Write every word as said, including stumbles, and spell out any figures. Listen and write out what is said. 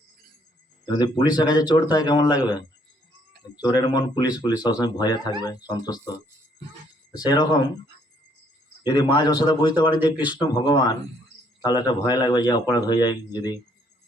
যদি পুলিশের কাছে চোর থাকে কেমন লাগবে? চোরের মন পুলিশ পুলিশ সবসময় ভয়ে থাকবে, সন্ত্রস্ত। সেরকম যদি মা যশোদা বুঝতে পারে যে কৃষ্ণ ভগবান, তাহলে একটা ভয় লাগবে যে অপরাধ হয়ে যায় যদি।